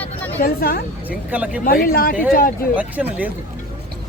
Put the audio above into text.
తెలుసా? మళ్ళీ జింకలకి బయట లాఠీ ఉంటే చార్జ్. రక్షణ లేదు.